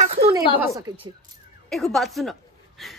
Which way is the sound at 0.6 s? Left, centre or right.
Centre.